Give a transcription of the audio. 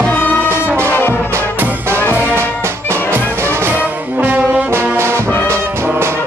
(no speech)